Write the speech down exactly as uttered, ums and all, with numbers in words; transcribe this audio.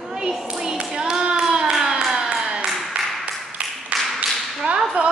Nicely done. Bravo.